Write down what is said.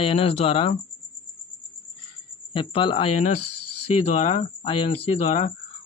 INC द्वारा।